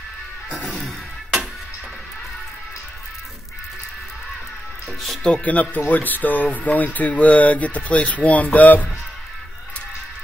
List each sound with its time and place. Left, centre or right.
0.7 s music: centre
5.2 s speech: left